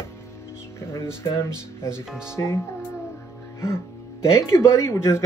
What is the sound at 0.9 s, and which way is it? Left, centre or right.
Speech, left.